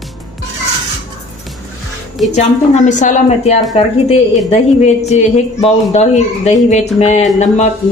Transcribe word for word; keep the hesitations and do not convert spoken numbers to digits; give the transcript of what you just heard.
ये चांपे का मसाला मैं तैयार कर गई थे। ये दही विच एक बाउल दही दही विच मैं नमक।